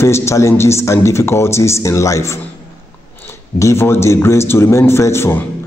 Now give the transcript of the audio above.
Face challenges and difficulties in life. Give us the grace to remain faithful.